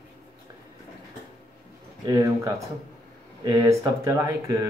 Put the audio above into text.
E un cazzo. E stavte like.